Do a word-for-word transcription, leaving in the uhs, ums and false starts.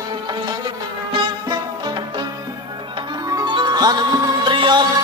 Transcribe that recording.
G'anim bir yon.